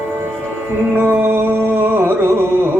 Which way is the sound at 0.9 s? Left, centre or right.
Right.